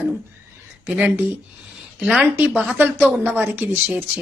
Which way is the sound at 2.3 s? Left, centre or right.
Right.